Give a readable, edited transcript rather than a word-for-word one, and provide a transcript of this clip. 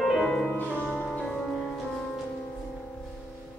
(no speech)